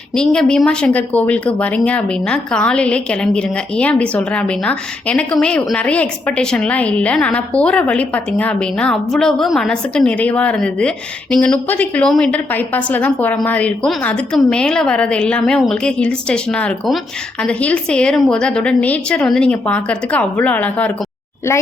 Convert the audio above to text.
நீங்கள் பீமாசங்கர் கோவிலுக்கு வரீங்க அப்படின்னா காலையிலே கிளம்பிருங்க. ஏன் அப்படி சொல்கிறேன் அப்படின்னா, எனக்குமே நிறைய எக்ஸ்பெக்டேஷன்லாம் இல்லை. நான் போகிற வழி பார்த்தீங்க அப்படின்னா அவ்வளவு மனசுக்கு நிறைவாக இருந்தது. நீங்கள் 30 கிலோமீட்டர் பைபாஸில் தான் போகிற மாதிரி இருக்கும். அதுக்கு மேலே வர்றது எல்லாமே உங்களுக்கு ஹில் ஸ்டேஷனாக இருக்கும். அந்த ஹில்ஸ் ஏறும்போது அதோட நேச்சர் வந்து நீங்கள் பார்க்கறதுக்கு அவ்வளோ அழகாக இருக்கும்.